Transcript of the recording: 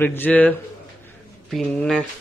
Fridge, പിന്നെ.